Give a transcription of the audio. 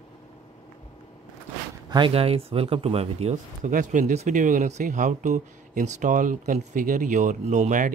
Hi guys, welcome to my videos. So guys, in this video we're gonna see how to install, configure your Nomad